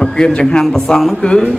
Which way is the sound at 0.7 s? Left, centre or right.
Centre.